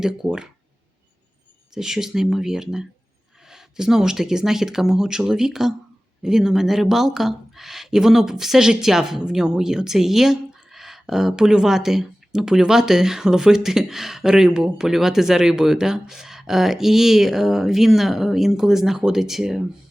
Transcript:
Декор. Це щось неймовірне. Це знову ж таки знахідка мого чоловіка. Він у мене рибалка, і воно все життя в нього є, оце є полювати, ну, полювати, ловити рибу, полювати за рибою. Да? І він інколи знаходить.